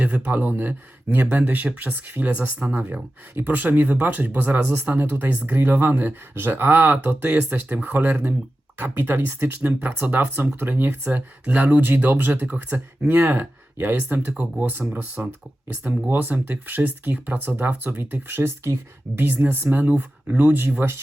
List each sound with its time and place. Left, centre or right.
0.0 s speech: right
9.6 s speech: right